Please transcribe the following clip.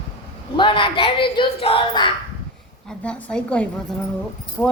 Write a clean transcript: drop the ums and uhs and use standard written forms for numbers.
మా నా టైం నేను చూసుకోవాలా? అదా సైకో అయిపోతున్నావు నువ్వు.